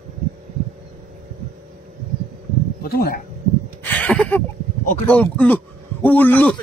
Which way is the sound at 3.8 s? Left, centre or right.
Centre.